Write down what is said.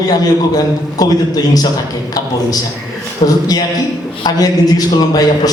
আমিও কবিদের তো হিংসা থাকে, কাব্য হিংসা। তো ইয়া কি, আমি একদিন জিজ্ঞেস করলাম, ভাই আপনার